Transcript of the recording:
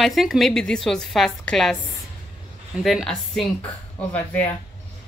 I think maybe this was first class, and then a sink over there.